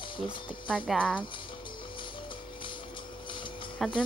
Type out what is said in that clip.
Aqui você tem que pagar. Cadê?